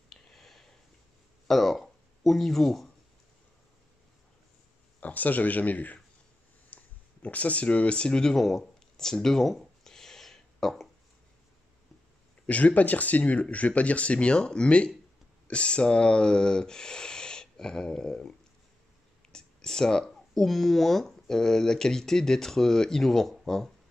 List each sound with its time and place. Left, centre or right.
0.1 s a sound: centre
1.5 s speech: centre
5.0 s speech: left; by 9.6 s centre
9.8 s a sound: centre
12.4 s speech: left
19.3 s speech: centre